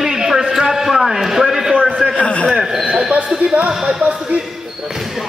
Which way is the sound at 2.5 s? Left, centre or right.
Centre.